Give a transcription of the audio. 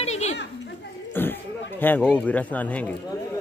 हेंग ओ भी रसनान हेंगे।